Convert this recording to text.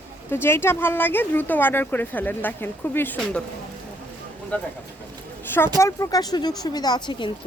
তো যেইটা ভাল লাগে দ্রুত অর্ডার করে ফেলেন। দেখেন খুবই সুন্দর, সকল প্রকার সুযোগ সুবিধা আছে কিন্তু।